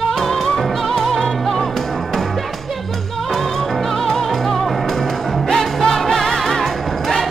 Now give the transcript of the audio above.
No, no, no. Just no, no, no. That's all right.